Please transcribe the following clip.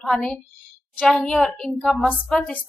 उठाने चाहिए और इनका मस्बत।